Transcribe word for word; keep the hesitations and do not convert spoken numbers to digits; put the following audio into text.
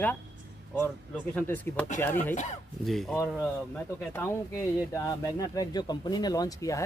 और लोकेशन तो इसकी बहुत प्यारी है। जी। और मैं तो कहता हूँ कि ये मैग्ना ट्रैक जो कंपनी ने लॉन्च किया है।